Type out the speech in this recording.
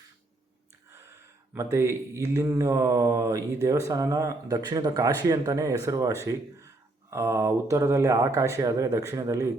ಮತ್ತು ಇಲ್ಲಿನ ಈ ದೇವಸ್ಥಾನನ ದಕ್ಷಿಣದ ಕಾಶಿ ಅಂತಲೇ ಹೆಸರುವಾಸಿ. ಉತ್ತರದಲ್ಲಿ ಆ ಕಾಶಿ ಆದರೆ ದಕ್ಷಿಣದಲ್ಲಿ.